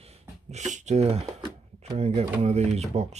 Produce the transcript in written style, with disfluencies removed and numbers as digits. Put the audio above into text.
Just try and get one of these boxes.